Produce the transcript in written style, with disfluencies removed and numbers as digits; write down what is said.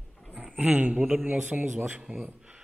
Burada bir masamız var.